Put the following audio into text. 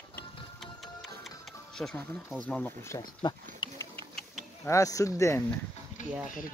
Shoshma qani, hozir mana bunaqa ushlaysiz. Ha, sudden. Ya.